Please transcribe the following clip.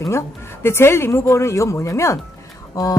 근데 젤 리무버는 이건 뭐냐면